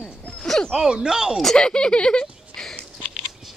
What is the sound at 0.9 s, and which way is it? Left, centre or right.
Speech, centre.